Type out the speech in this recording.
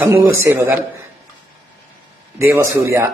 சமூக சேவகர் தேவசூர்யா.